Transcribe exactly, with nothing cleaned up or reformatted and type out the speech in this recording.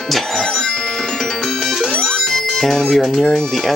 And we are nearing the end.